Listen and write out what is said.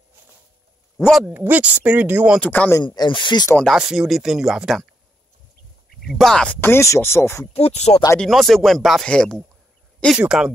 Which spirit do you want to come and feast on that filthy thing you have done? Bath, cleanse yourself. Put salt. I did not say go and bath herb. If you can.